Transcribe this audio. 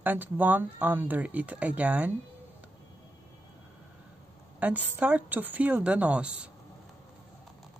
And one under it again, and start to fill the nose.